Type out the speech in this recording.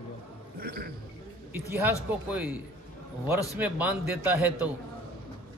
इतिहास को कोई वर्ष में बांध देता है तो।